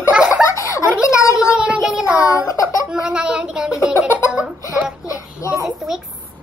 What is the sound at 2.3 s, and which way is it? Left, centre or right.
Speech, left.